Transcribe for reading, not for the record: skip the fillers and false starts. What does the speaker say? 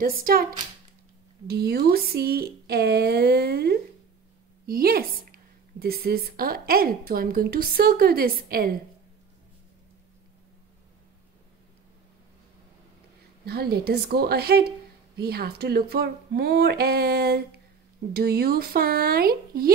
Us start. Do you see L? Yes, this is a L. So I'm going to circle this L. Now let us go ahead. We have to look for more L. Do you find?